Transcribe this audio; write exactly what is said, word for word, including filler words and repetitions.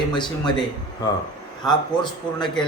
मशीनमध्ये हां हा कोर्स पूर्ण केला.